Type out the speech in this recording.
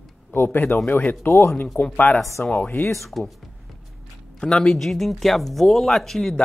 ou perdão, meu retorno em comparação ao risco, na medida em que a volatilidade